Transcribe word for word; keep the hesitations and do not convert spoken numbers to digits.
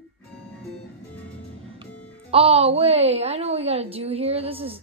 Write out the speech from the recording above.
Oh, wait, I know what we gotta do here. This is